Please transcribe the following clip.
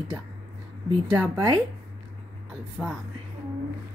Beta by alpha.